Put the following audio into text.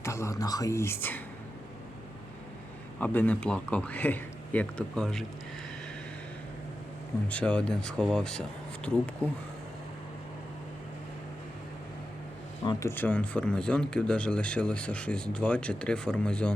Та ладно, хай їсть. Аби не плакав, хе, як то кажуть. Вон ще один сховався в трубку. А тут ще вон формозьонків даже лишилося щось 2 чи 3 формозьонки.